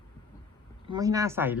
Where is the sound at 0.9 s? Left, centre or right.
Centre.